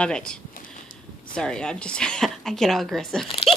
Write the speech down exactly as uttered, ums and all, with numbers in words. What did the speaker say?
Love it. Sorry, I'm just, I get all aggressive.